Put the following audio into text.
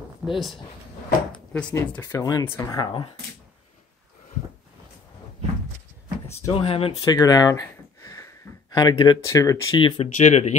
This needs to fill in somehow. I still haven't figured out how to get it to achieve rigidity.